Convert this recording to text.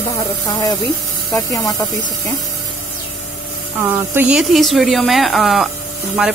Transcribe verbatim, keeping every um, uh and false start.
बाहर रखा है अभी ताकि हम आटा पी सकें। आ, तो ये थी इस वीडियो में आ, हमारे।